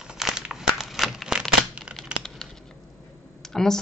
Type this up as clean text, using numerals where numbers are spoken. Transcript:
Она